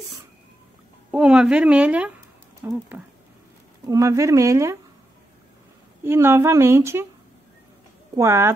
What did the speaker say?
Uma vermelha, opa, uma vermelha e novamente 4.